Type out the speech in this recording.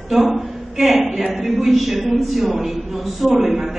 Che le attribuisce funzioni non solo in materia